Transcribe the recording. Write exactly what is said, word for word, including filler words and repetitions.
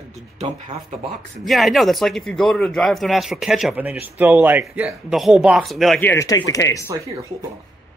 Dump half the box in there. Yeah, I know. That's like if you go to the drive-thru and ask for ketchup and they just throw like Yeah. the whole box. They're like, yeah, just take the case. It's like, here, hold on.